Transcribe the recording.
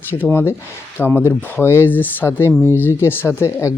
তোমাদের। তো আমাদের ভয়েসের সাথে মিউজিকের সাথে।